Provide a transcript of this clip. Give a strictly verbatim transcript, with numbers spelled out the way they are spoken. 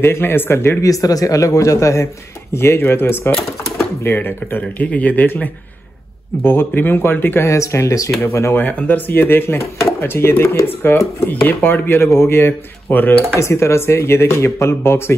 देख लें, इसका लिड भी इस तरह से अलग हो जाता है। ये जो है तो इसका ब्लेड है, कटर है, ठीक है। ये देख लें, बहुत प्रीमियम क्वालिटी का है, स्टेनलेस स्टील में बना हुआ है। अंदर से ये देख लें। अच्छा ये देखें, इसका ये पार्ट भी अलग हो गया है। और इसी तरह से ये देखें, ये पल्प बॉक्स है।